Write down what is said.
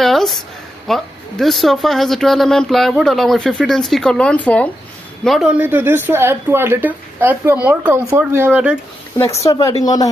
Us. This sofa has a 12 mm plywood along with 50 density Kurlon foam. Not only to this, to add to our more comfort, we have added an extra padding on the